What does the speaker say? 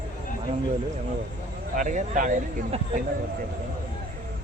మనం అడిగే తాడు కింద.